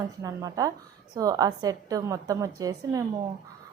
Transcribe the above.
Function అనమాట. So ఆ set మొత్తం వచ్చేసి మేము.